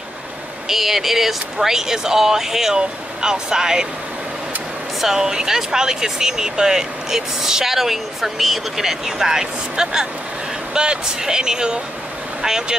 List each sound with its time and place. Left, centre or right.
0.7 s speech: centre
5.0 s speech: centre